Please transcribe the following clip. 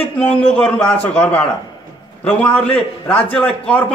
महँगो गर्नु भएको छ घर भाडा र उहाँहरूले राज्यलाई कर।